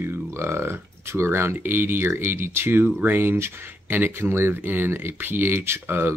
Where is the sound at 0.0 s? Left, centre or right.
Right.